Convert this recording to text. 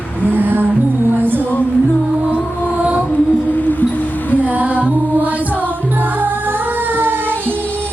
อย่ามัวชมนก อย่ามัวชมไม้